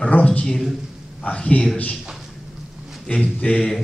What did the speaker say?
Rothschild, a Hirsch.